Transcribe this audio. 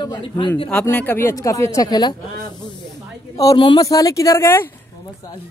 आपने कभी काफी अच्छा खेला। और मोहम्मद सालेह किधर गए?